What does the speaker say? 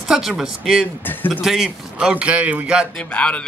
Touching my skin. The tape. Okay, we got them out of